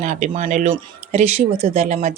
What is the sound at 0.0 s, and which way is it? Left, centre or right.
Speech, right.